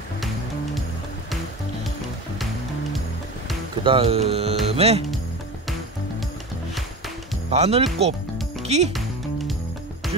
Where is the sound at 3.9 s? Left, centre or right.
Centre.